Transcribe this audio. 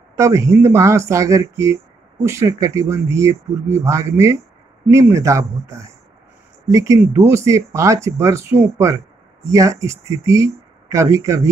तब हिंद महासागर के उष्णकटिबंधीय पूर्वी भाग में निम्न दाब होता है, लेकिन 2 से 5 वर्षों पर यह स्थिति कभी-कभी।